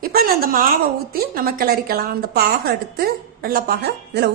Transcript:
இப்போ நான் அந்த மாவை ஊற்றி நம்ம கிளறிக்கலாம். அந்த பாகை எடுத்து வெள்ளைப்பாகை இதில்.